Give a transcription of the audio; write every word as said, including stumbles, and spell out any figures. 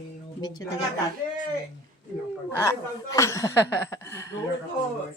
Video tayo. Ah.